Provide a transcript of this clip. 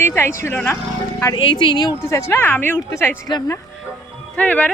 চাইছিল না, আর এই যে ইনিও উঠতে চাইছিল না, আমিও উঠতে চাইছিলাম না। তো এবারে।